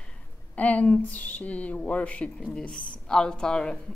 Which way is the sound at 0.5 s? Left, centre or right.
Left.